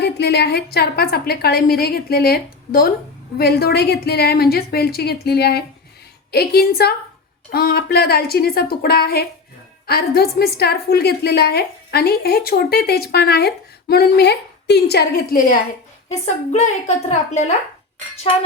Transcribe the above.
घेतलेले आहेत, 4-5 आपले काळे मिरे घेतलेले आहेत, 2 वेलदोडे घेतलेले आहे, म्हणजेच वेलची घेतलेली आहे, 1 इंच आपला दालचिनीचा तुकडा आहे, अर्धच मी स्टार फूल घेतलेलं आहे आणि हे छोटे तेजपान आहेत म्हणून मी हे 3-4 घेतलेले आहे. हे सगळं एकत्र आपल्याला छान.